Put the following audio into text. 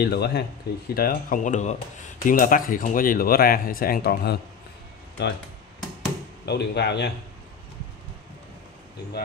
Lửa ha, thì khi đó không có lửa, khi chúng ta tắt thì không có dây lửa ra thì sẽ an toàn hơn. Rồi, đấu điện vào nha, điện vào.